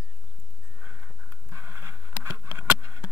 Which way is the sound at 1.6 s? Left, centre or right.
Right.